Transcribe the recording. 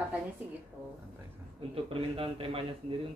Katanya sih gitu. Untuk permintaan temanya sendiri.